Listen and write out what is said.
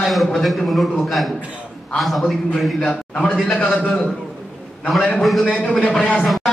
ഒരു പ്രൊജക്ട് മുന്നോട്ട് വെക്കാൻ ആ സമിതിക്കും കഴിഞ്ഞില്ല. നമ്മുടെ ജില്ലക്കകത്ത് നമ്മൾ അനുഭവിക്കുന്ന ഏറ്റവും വലിയ പ്രയാസം.